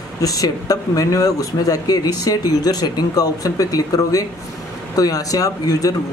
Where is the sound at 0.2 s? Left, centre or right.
Left.